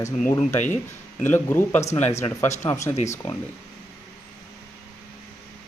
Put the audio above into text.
మూడు ఉంటాయి. ఇందులో group personal accident first option తీసుకోండి.